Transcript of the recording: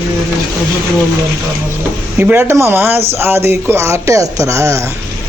ఇప్పుడు ఎట్ట మామ అది అట్టే వేస్తారా?